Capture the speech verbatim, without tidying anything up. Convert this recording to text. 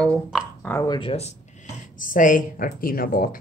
I will just say Artina bottle.